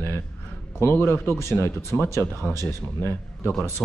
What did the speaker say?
ね。このぐらい太くしないと詰まっちゃうって話ですもんね。だからそ